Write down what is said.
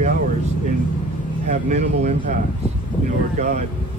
Hours and have minimal impacts, you know, or God.